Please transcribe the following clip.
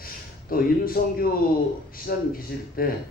또 임성규 시장님 계실 때.